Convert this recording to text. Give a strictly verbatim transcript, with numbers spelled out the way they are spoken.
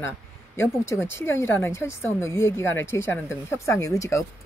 영풍 측은 칠 년이라는 현실성 없는 유예기간을 제시하는 등 협상의 의지가 없,